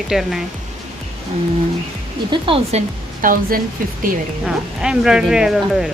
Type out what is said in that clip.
വരണേ? ഇത് 1050 വരും. എംബ്രോയിഡറി ആയതുകൊണ്ട് വരും.